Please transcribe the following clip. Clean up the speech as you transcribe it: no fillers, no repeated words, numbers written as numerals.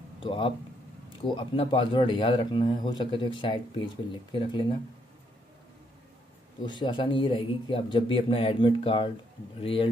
तो आपको अपना पासवर्ड याद रखना है, हो सके तो एक साइड पेज पे लिख के रख लेना। तो उससे आसानी ये रहेगी कि आप जब भी अपना admit card, real.